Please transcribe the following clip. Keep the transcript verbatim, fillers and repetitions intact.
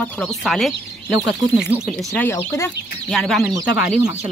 ادخل أبص عليه لو كتكوت مزنوق في القشريه أو كده، يعني بعمل متابعه ليهم عشان.